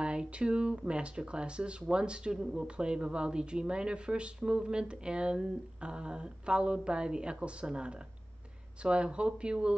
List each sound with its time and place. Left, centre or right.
0.0 s speech: right
2.3 s speech: centre
2.6 s speech: right